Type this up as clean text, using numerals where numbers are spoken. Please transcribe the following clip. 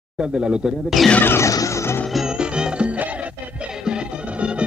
De la Lotería de.